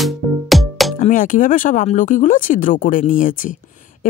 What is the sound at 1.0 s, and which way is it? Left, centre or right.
Speech, left.